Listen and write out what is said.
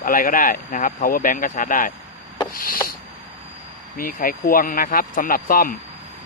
อะไรก็ได้นะครับ power bank ก็ชาร์จได้ มีไขควงนะครับสำหรับซ่อม